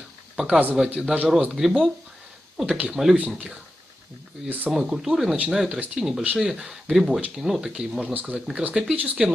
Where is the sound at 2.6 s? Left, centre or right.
Centre.